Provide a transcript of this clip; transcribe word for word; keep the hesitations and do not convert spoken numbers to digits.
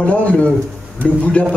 Voilà le, le Bouddha.